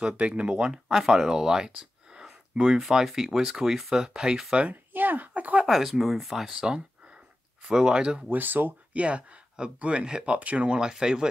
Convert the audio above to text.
A big number one. I find it alright. Maroon 5 feat Wiz Khalifa, Payphone. Yeah, I quite like this Maroon 5 song. Flo Rida, Whistle. Yeah, a brilliant hip-hop tune and one of my favourites.